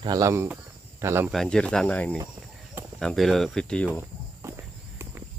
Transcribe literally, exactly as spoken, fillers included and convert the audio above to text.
Dalam dalam banjir sana ini ambil video.